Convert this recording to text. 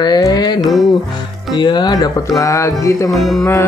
Keren. Ya, dapat lagi teman-teman.